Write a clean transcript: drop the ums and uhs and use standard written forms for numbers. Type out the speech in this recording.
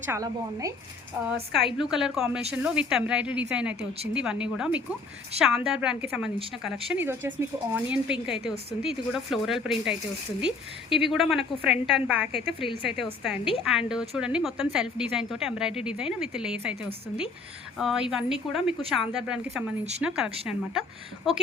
చాలా బాగున్నాయి. Sky blue colour కాంబినేషన్లో with embroidery design అయితే వచ్చింది. ఇవన్నీ కూడా మీకు షాందార్ బ్రాండ్కి సంబంధించిన కలెక్షన్. ఇది వచ్చేసి మీకు ఆనియన్ పింక్ అయితే వస్తుంది. ఇది కూడా ఫ్లోరల్ ప్రింట్ అయితే వస్తుంది. ఇవి కూడా మనకు front and back అయితే ఫ్రిల్స్ అయితే వస్తాయండి. అండ్ చూడండి, మొత్తం సెల్ఫ్ డిజైన్ తోటి embroidery design with Lay's అయితే వస్తుంది. ఇవన్నీ కూడా మీకు షాందార్ బ్రాండ్కి సంబంధించిన కలెక్షన్ అనమాట. ఓకే.